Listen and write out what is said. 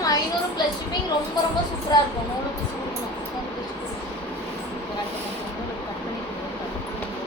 500 plus shipping. ரொம்ப ரொம்ப சூப்பராக இருக்கும். நூலு பிச்சு கொடுக்கணும், நூலு பிச்சு கொடுக்கணும். நூலு கட் பண்ணி கொடுங்க.